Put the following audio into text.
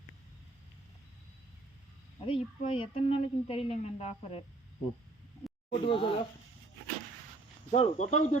அது இப்போ எத்தனை நாளைக்குன்னு தெரியலங்கண்ணா இந்த ஆஃபரு. போட்டு சார் தொட்டாங்குத்தி.